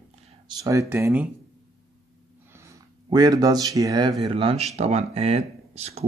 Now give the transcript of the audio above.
السؤال التاني: Where does she have her lunch؟ طبعا at school.